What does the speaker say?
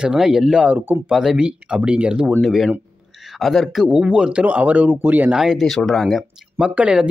எல்லாருக்கும் பதவி அப்படிங்கிறது ஒன்று வேணும். அதற்கு ஒவ்வொருத்தரும் அவரவருக்குரிய நியாயத்தை சொல்கிறாங்க. மக்கள் எல்லாத்தையும்.